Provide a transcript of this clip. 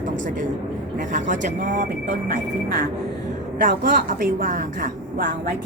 ตรงสะดือนะคะเขาจะงอกเป็นต้นใหม่ขึ้นมา เราก็เอาไปวางค่ะ วางไว้